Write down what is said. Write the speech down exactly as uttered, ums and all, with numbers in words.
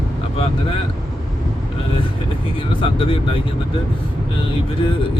അപ്പോൾ അങ്ങനെ ഏഹ്, ഇങ്ങനെ സംഗതി ഉണ്ടായി. എന്നിട്ട് ഏഹ്, ഇവര്.